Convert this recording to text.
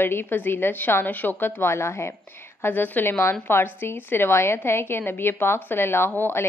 बड़ी फजीलत, शान और शौकत वाला है। हज़रत सुलेमान फ़ारसी से रिवायत है कि नबी पाक सल्लल्लाहु।